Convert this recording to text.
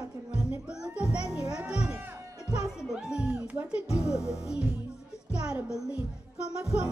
I can run it, but look, I've been here, I've done it. Impossible, please. Watch I do it with ease. You just gotta believe. Call my.